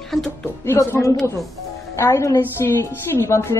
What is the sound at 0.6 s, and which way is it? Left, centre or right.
A woman's voice, left.